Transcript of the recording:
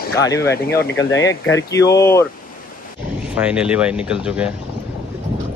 गाड़ी में बैठेंगे और निकल जाएंगे घर की ओर। फाइनली भाई निकल चुके हैं।